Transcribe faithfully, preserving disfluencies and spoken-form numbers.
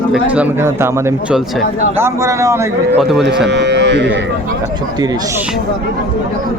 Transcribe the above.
দেখছিলাম এখানে দামাদামি চলছে। দাম করে নেওয়া অনেক। কত বলেছেন? তিরিশ, একশো তিরিশ।